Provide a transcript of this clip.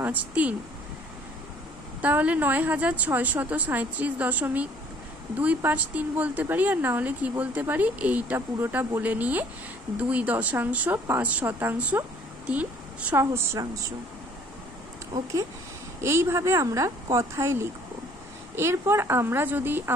3, তাহলে 9637.253 বলতে পারি। আর না হলে কি বলতে পারি, এইটা পুরোটা বলে নিয়ে 2 দশাংশ 5 শতাংশ 3 সহস্রাংশ। ওকে, এইভাবে আমরা কথায় লিখব। এরপর আমরা যদি